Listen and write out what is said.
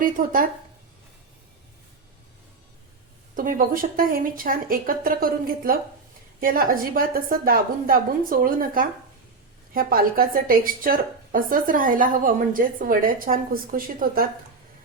होतात. तुम्ही बघू शकता, हे मी छान एकत्र करून घेतलं. याला अजिबात असं दाबून दाबून चोळू नका. ह्या पालकाचं टेक्स्चर असंच राहायला हवं, म्हणजेच वड्या छान खुसखुशीत होतात.